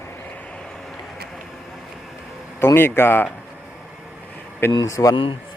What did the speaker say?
ตรงนี้ก็ เป็นสวน